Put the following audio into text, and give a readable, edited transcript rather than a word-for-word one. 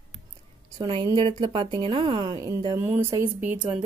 so நான் இந்த இடத்துல பார்த்தீங்கன்னா இந்த 3 சைஸ் பீட்ஸ் வந்து